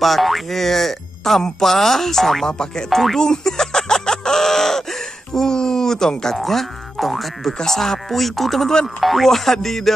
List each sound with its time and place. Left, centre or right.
0.0 s speech: centre
2.4 s speech: centre
2.9 s speech: centre
3.2 s a sound: centre
6.3 s speech: centre